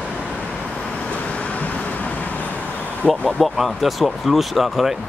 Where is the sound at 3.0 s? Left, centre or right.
Centre.